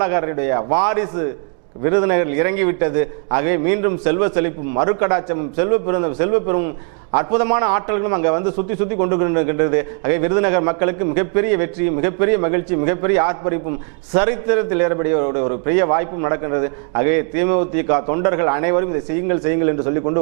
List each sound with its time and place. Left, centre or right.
0.0 s a man's voice: right